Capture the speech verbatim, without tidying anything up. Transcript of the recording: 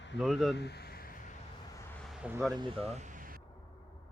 놀던 공간입니다.